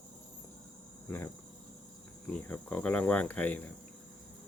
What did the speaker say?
นะครับ นี่ครับเขากำลังว่างไข่นะครับ